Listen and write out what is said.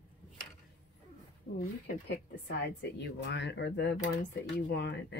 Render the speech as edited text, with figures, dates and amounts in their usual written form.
You can pick the sides that you want or the ones that you want.